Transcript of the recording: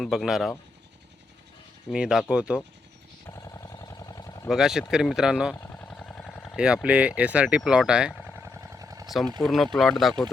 बघणार आहोत. मी दाखवतो. बघा शेतकरी मित्रांनो, हे आपले SRT plot आहे. संपूर्ण प्लॉट दाखवतो.